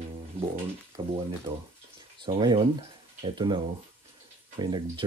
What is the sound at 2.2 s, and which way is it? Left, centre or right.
Speech, centre.